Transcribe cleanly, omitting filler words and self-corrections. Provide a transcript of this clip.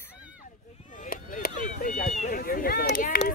Play, play, play, guys, play. There you go.